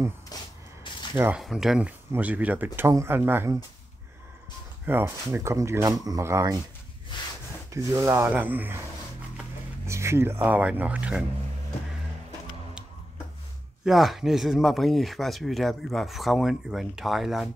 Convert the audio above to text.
Ja, und dann muss ich wieder Beton anmachen. Ja, und dann kommen die Lampen rein. Die Solarlampen. Ist viel Arbeit noch drin. Ja, nächstes Mal bringe ich was wieder über Frauen, über in Thailand.